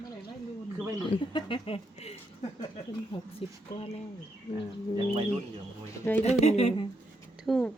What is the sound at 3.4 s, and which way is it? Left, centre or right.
Speech, left.